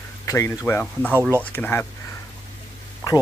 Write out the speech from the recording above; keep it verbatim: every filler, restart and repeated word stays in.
clean as well, and the whole lot's gonna have